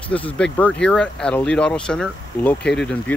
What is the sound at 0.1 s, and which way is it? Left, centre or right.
Speech, centre.